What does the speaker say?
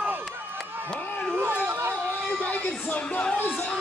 Unreal LA making some noise.